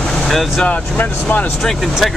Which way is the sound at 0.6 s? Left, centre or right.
Left.